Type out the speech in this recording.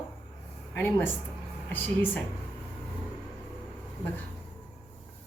आणि मस्त अशी ही साडी बघा.